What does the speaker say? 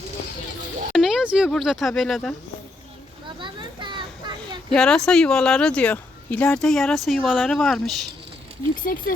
Ne yazıyor burada tabelada? Yarasa yuvaları diyor. İleride yarasa yuvaları varmış. Yüksek ses.